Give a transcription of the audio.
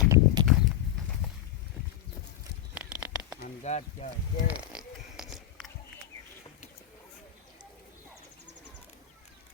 આમ ગાંઠ કહેવાય કે.